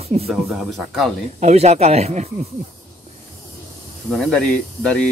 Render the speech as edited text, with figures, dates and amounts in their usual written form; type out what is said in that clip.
Udah habis akal nih. Habis akal ya. Sebenarnya dari